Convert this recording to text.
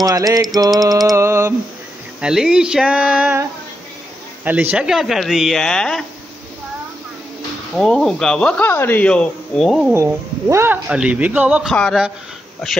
वालेकुम। अलीशा, अलीशा क्या कर रही है? ओह, गावा खा रही हो। ओह वाह, अली भी गावा खा रहा है। अच्छा।